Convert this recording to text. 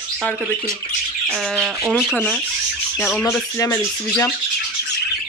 Arkadakinin. Onun kanı. Yani onları da silemedim, sileceğim.